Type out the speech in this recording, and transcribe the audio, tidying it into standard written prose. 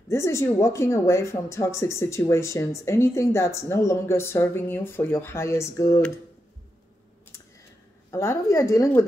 This is you walking away from toxic situations, anything that's no longer serving you for your highest good. A lot of you are dealing with